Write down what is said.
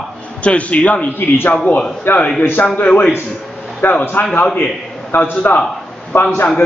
这实际上你地理教过了，要有一个相对位置，要有参考点，要知道方向跟。